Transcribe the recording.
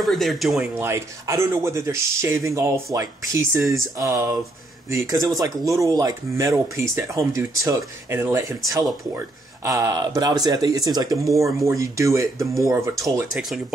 They're doing, like, I don't know whether they're shaving off like pieces of the, because it was like little like metal piece that Houndoom took and then let him teleport. But obviously, I think it seems like the more and more you do it, the more of a toll it takes on your